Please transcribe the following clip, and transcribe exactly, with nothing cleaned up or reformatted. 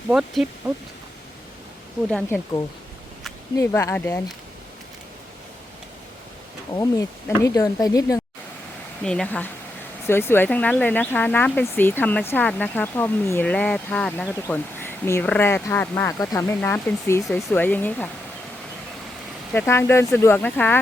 Boat trip อุ๊ย Who done can go นี่ว่าอาแดนโอ้มีอันนี้เดินไปนิดนึง นี่นะคะ สวยๆ ทั้งนั้นเลยนะคะ น้ำเป็นสีธรรมชาตินะคะเพราะมีแร่ธาตุนะคะทุกคน มีแร่ธาตุมากก็ทำให้น้ำเป็นสีสวยๆ อย่างนี้ค่ะ แต่ทางเดินสะดวกนะคะ